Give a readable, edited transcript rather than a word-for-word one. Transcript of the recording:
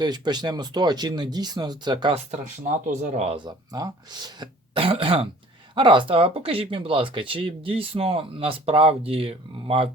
Почнемо з того, чи не дійсно така страшна то зараза. А? Гаразд, а покажіть мені, будь ласка, чи дійсно насправді.